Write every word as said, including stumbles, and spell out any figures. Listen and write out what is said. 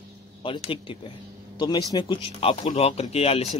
और ये thick tip है। तो मैं इसमें कुछ आपको ड्रॉ करके या जैसे।